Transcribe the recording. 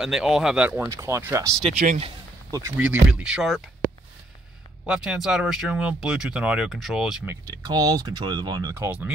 And they all have that orange contrast stitching. Looks really, really sharp. Left-hand side of our steering wheel, Bluetooth and audio controls. You can make it take calls, control the volume of the calls and the